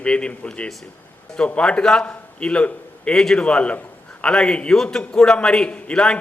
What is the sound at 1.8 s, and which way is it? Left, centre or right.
Speech, centre.